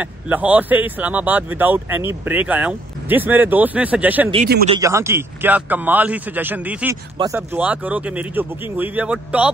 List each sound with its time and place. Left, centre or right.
0.0 s speech: centre